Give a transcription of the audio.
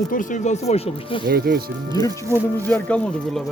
Motor sevdası başlamıştı. Evet, senin Girip çıkmadığımız yer kalmadı buralarda.